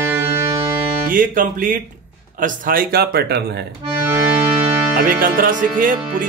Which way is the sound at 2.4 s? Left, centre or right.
Right.